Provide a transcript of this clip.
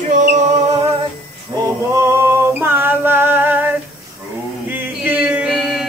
Joy of all my life. He gives.